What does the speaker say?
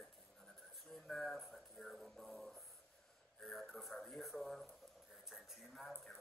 Aquí unas letras chinas, aquí algunos otros avisos, hecha en China, quiero.